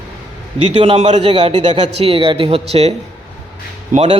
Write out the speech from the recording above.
দ্বিতীয় নাম্বারে যে গাড়িটি দেখাচ্ছি, এই গাড়িটি হচ্ছে মডেল।